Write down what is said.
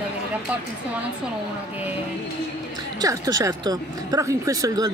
Avere rapporti, insomma, non sono uno che... Certo, certo, però in questo il gol.